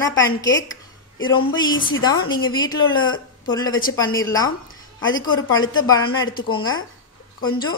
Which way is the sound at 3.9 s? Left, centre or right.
Centre.